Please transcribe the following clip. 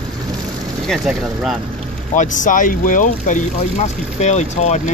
He's going to take another run. I'd say he will, but he must be fairly tired now.